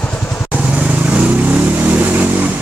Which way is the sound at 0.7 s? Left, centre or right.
Right.